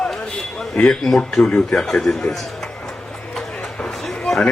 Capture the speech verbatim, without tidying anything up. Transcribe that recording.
एक मूठ ठेवली होती अख्ख्या जिल्ह्याची. आणि.